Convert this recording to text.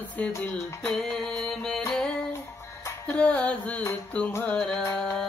से दिल पे मेरे राज तुम्हारा।